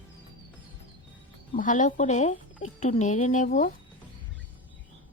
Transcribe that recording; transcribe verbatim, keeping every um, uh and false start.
ভালো করে একটু নেড়ে নেব।